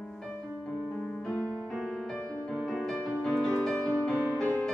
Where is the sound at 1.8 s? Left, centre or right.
Centre.